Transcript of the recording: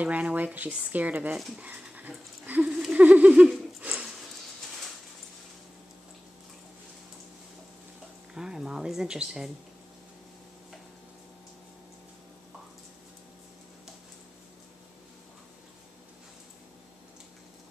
Ran away because she's scared of it. All right, Molly's interested.